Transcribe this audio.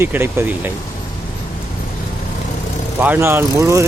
கிடைப்பதில்லை. வாழ்நாள் முழுவதும்.